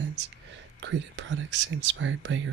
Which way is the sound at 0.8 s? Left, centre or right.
Right.